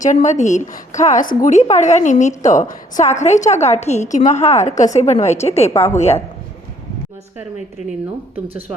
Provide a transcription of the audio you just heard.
किचनमधील खास गुढीपाडव्यानिमित्त साखरेच्या गाठी किंवा हार कसे बनवायचे ते पाहूयात. नमस्कार मैत्रिणींनो, तुमचं स्वागत.